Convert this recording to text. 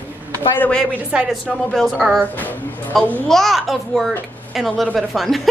By the way, we decided snowmobiles are a lot of work and a little bit of fun.